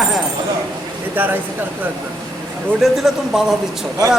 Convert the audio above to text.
এই দাঁড়াইছে তার তো একবার। ওইটা দিলে তুমি বাধা দিচ্ছ। দাঁড়া।